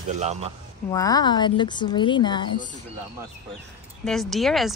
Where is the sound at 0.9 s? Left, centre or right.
Centre.